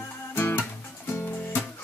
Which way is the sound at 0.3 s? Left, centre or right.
Left.